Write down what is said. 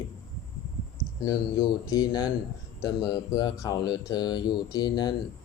หนึ่งอยู่ที่นั่นเสมอเพื่อเขาหรือเธอ อยู่ที่นั่น